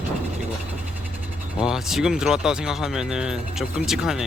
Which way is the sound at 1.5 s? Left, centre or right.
Centre.